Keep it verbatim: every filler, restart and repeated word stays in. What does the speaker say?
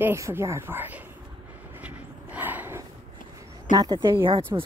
Day for yard work. Not that their yards was